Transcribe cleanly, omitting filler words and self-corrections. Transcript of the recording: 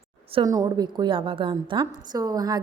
So ನೋಡಬೇಕು ಯಾವಾಗ ಅಂತ. ಸೊ ಹಾಗೆ.